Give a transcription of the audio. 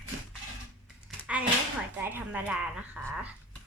อันนี้หัวใจธรรมดานะคะ